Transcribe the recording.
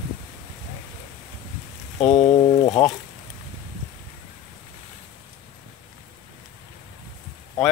Oha.